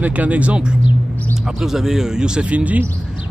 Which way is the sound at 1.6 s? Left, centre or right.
Centre.